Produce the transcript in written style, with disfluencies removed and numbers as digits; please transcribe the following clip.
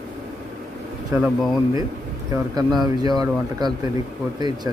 చాలా బాగుంది. ఎవరికన్నా విజయవాడ వంటకాలు తెలియకపోతే.